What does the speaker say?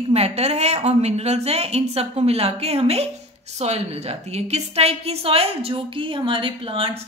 Matter है और minerals हैं, इन सबको मिला के हमें सॉइल मिल जाती है। किस टाइप की सॉइल? जो कि हमारे प्लांट्स।